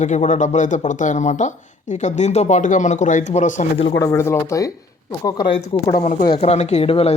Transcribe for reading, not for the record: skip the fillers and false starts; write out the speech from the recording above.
కూడా డబ్బులు అయితే పడతాయన్నమాట. ఇక దీంతో పాటుగా మనకు రైతు భరోసా నిధులు కూడా విడుదలవుతాయి. ఒక్కొక్క రైతుకు కూడా మనకు ఎకరానికి 7,500.